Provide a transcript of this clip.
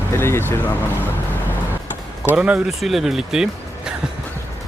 Ele geçirir anlamında. Koronavirüsüyle birlikteyim.